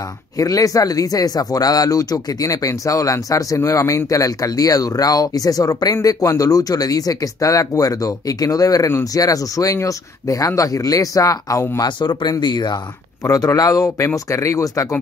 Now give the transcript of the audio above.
Girleza le dice desaforada a Lucho que tiene pensado lanzarse nuevamente a la alcaldía de Urrao y se sorprende cuando Lucho le dice que está de acuerdo y que no debe renunciar a sus sueños, dejando a Girleza aún más sorprendida. Por otro lado, vemos que Rigo está con